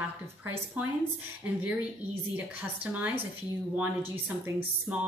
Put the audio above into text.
Attractive price points and very easy to customize if you want to do something small.